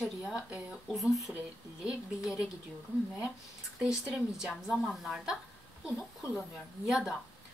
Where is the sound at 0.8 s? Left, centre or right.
Centre.